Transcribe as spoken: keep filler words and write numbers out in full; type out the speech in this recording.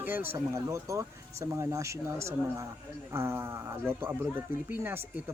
L, sa mga lotto, sa mga national, sa mga uh, lotto abroad at Pilipinas. Ito.